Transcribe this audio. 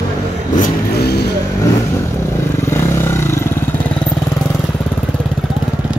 (no speech)